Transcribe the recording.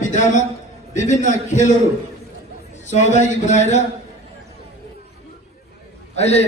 विधामा विभिन्न खेलहरू सहभागी बनाएर अहिले।